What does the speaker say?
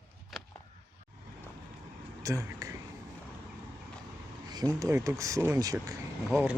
Так. Hyundai Tucsonчик. Гарний.